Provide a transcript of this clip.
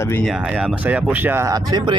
Sabi niya, ayan, masaya po siya. At siyempre,